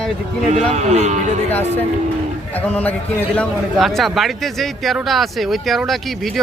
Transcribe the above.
কিনে দিলাম, উনি ভিডিও দেখে আসছেন, এখন ওনাকে কিনে দিলাম, উনি যাবে। আচ্ছা, বাড়িতে যেই 13টা আছে ওই 13টা কি ভিডিও?